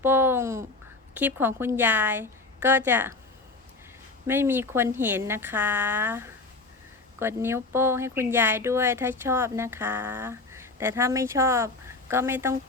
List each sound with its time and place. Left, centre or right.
0.0 s speech: centre
4.3 s speech: centre